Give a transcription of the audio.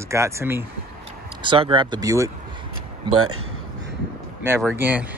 Got to me. So I grabbed the Buick, but never again.